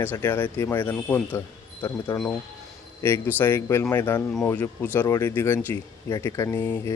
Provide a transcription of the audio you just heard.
साठी आलं आहे ते मैदान कोणतं? तर मित्रांनो, एक दुसरा एक बैल मैदान, मौजे पुजारवाडी दिघंची या ठिकाणी हे.